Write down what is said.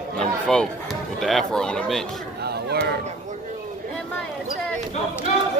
Number 4 with the afro on the bench. Oh, word. MISS.